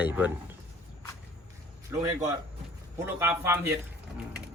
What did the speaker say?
เพิ่น ลงเห็นก่อนพุโลกาฟาร์มเห็ด